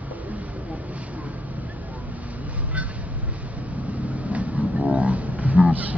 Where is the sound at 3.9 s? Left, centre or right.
Right.